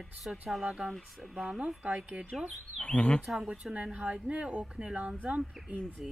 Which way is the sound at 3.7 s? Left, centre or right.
Right.